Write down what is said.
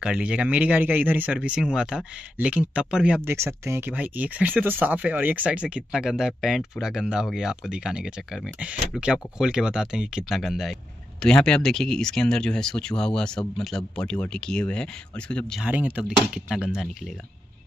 कर लीजिएगा। मेरी गाड़ी का इधर ही सर्विसिंग हुआ था, लेकिन तब पर भी आप देख सकते हैं कि भाई एक साइड से तो साफ़ है और एक साइड से कितना गंदा है। पैंट पूरा गंदा हो गया आपको दिखाने के चक्कर में। रुकिए आपको खोल के बताते हैं कि कितना गंदा है। तो यहाँ पे आप देखिए कि इसके अंदर जो है सो चूहा हुआ सब मतलब पॉटी वॉटी किए हुए है और इसको जब झाड़ेंगे तब देखिए कितना गंदा निकलेगा।